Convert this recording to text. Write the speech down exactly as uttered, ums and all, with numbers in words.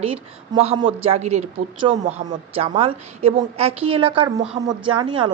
মোহাম্মদ জাগিরের পুত্র মোহাম্মদ জামাল এবং একই এলাকার মোহাম্মদ জানি আলম।